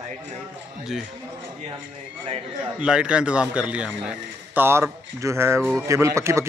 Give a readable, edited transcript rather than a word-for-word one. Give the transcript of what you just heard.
जी, light का इंतज़ाम कर लिया हमने। तार जो है वो केबल पक्की पक्की।